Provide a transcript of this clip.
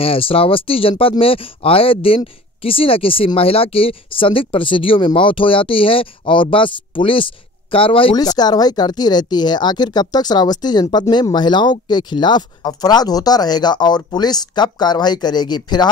श्रावस्ती जनपद में आए दिन किसी न किसी महिला की संदिग्ध परिस्थितियों में मौत हो जाती है और बस पुलिस कार्रवाई करती रहती है। आखिर कब तक श्रावस्ती जनपद में महिलाओं के खिलाफ अपराध होता रहेगा और पुलिस कब कार्रवाई करेगी? फिर।